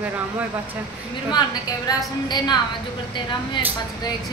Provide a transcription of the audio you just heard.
आराम होए पाछे। मेरे मार ने कह रहा संडे ना आवा जो करते आराम होए पाछे तो एक।